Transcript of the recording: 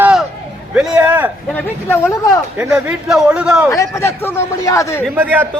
வெளியே எங்க வீட்டுல ஒழுகும். எங்க வீட்டுல ஒழுகும். அழைப்பதை தூங்க முடியாது. நிம்மதியா.